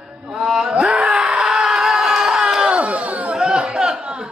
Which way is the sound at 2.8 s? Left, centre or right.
Right.